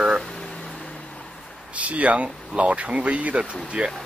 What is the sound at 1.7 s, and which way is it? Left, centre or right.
Speech, right.